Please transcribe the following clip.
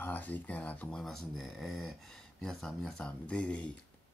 話していきたいなと思いますんで、皆さん、ぜひぜひ。